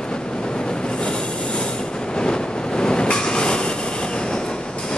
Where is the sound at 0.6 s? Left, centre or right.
Left.